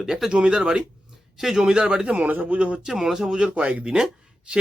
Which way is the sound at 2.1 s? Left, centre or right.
Right.